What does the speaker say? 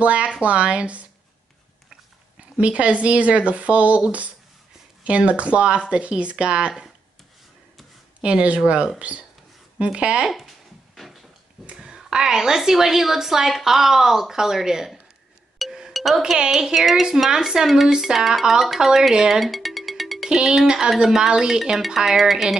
Black lines because these are the folds in the cloth that he's got in his robes. Okay? All right, let's see what he looks like all colored in. Okay, here's Mansa Musa all colored in, king of the Mali Empire in